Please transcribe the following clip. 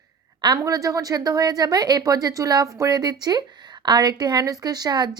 আমগুলো যখন সেদ্ধ হয়ে যাবে এই পর্যায়ে চুলা অফ করে দিচ্ছি। আর একটি হ্যান্ড উইস্কের সাহায্যে।